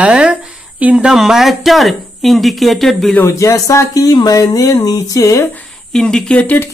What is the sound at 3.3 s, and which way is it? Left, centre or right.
Speech, left.